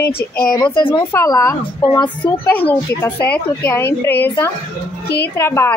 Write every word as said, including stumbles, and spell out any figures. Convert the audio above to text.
Gente, é, vocês vão falar com a Superlook, tá certo? Que é a empresa que trabalha.